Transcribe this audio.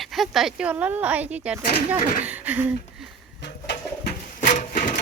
Tab tom cua loj loj ces cov rau nyob.